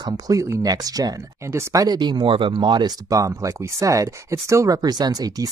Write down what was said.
completely next gen. And despite it being more of a modest bump, like we said, it still represents a decent